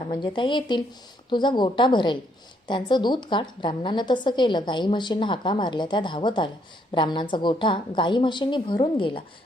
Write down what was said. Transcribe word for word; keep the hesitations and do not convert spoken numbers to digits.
म्हणजे त्या येतील, तुझा गोठा भरेल, त्यांचं दूध काढ. ब्राह्मणानं तसं केलं. गाई म्हशींना हाका मारल्या, त्या धावत आल्या. ब्राह्मणांचा गोठा गाई म्हशींनी भरून गेला.